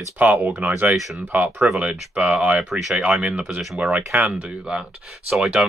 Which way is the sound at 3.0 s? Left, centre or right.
Right.